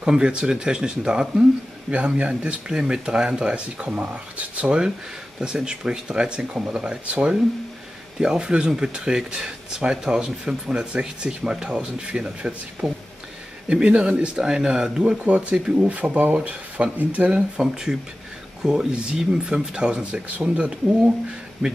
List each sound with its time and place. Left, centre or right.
0.0 s speech: centre
1.9 s speech: right
2.7 s speech: centre; by 17.3 s right
17.6 s speech: centre